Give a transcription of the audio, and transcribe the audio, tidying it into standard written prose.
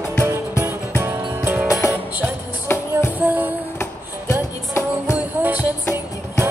在台上有花，突然就會開出晶瑩。